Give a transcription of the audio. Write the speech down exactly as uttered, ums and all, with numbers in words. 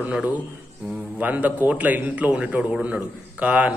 ఉన్నాడు, వంద కోట్ల ఇంట్లో ఉండేటోడు కూడా ఉన్నాడు. కానీ.